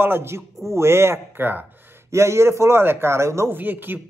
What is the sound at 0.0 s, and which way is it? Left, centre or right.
A man's voice, right.